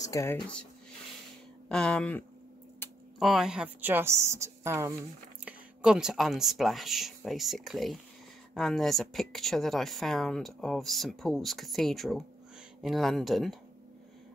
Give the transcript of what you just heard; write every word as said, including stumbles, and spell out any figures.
Goes. Um, I have just um, gone to Unsplash basically, and there's a picture that I found of Saint Paul's Cathedral in London.